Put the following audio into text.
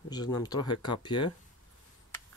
Że nam trochę kapie.